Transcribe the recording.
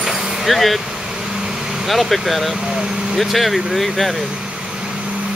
You're good. That'll pick that up. It's heavy, but it ain't that heavy.